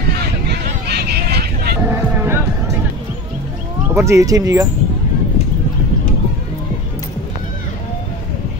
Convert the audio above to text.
Có con gì, chim gì cơ?